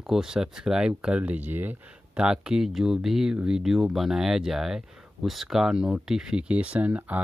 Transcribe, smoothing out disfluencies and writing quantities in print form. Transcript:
को सब्सक्राइब कर लीजिए ताकि जो भी वीडियो बनाया जाए उसका नोटिफिकेशन।